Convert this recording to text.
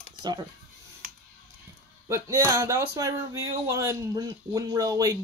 Sorry. But yeah, that was my review on Wind Railway.